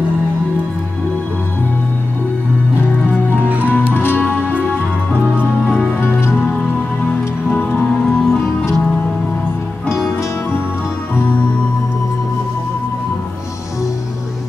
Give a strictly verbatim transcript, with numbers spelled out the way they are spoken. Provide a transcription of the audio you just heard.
(no speech)